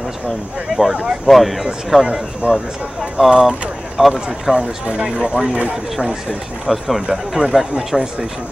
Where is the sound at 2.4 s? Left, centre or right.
Right.